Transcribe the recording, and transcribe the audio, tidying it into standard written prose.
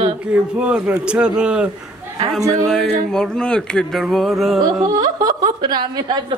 के भर छ र रामेलाई मर्न के डर भो र। ओहो, रामेलाई।